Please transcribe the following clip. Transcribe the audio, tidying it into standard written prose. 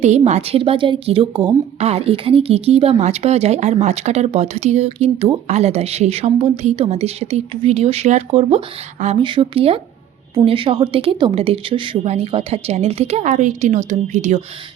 মাছের বাজার কীরকম আর এখানে কী কী বা মাছ পাওয়া যায় আর মাছ কাটার পদ্ধতি কিন্তু আলাদা, সেই সম্বন্ধেই তোমাদের সাথে একটু ভিডিও শেয়ার করব। আমি সুপ্রিয়া, পুনে শহর থেকে তোমরা দেখছো সুবানী কথা চ্যানেল থেকে আরও একটি নতুন ভিডিও।